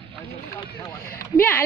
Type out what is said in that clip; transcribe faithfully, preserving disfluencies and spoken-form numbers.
Miya.